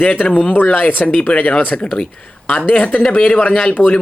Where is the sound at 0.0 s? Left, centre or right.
Left.